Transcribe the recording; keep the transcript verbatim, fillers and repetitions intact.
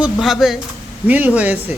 ভাবে মিল হয়েছে।